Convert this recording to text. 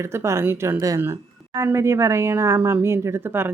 അടുത്ത് പറഞ്ഞിട്ടുണ്ട് എന്ന്. ആൻമരിയ പറയുകയാണ്, ആ മമ്മി എന്റെ അടുത്ത് പറഞ്ഞു.